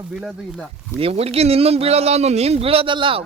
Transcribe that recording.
ಬೀಳೋದು ಇಲ್ಲ. ನೀವು ಹುಡುಗಿ ನಿನ್ನೂ ಬೀಳಲ್ಲ ಅನ್ನು, ನೀನ್ ಬೀಳೋದಲ್ಲ.